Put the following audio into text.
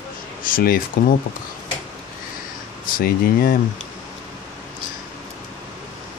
Шлейф кнопок. Соединяем.